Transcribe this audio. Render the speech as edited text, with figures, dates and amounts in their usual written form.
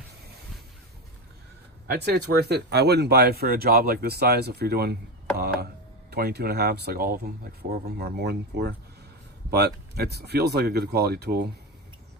I'd say it's worth it. I wouldn't buy it for a job like this size if you're doing 22 and a half, like all of them, like four of them or more than four. But it feels like a good quality tool.